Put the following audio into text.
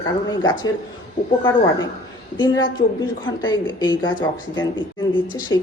কারণ এই গাছের উপকারও অনেক। দিনরাত 24 ঘন্টায় এই গাছ অক্সিজেন দিচ্ছে। সেই।